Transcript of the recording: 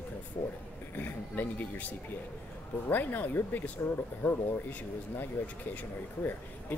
can afford it. And then you get your CPA. But right now, your biggest hurdle or issue is not your education or your career.